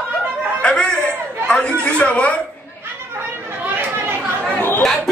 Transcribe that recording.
You said what?